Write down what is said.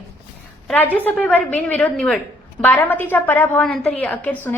राज्यसभेवर बिनविरोध निवड. बारामतीच्या पराभवानंतरही अखेर.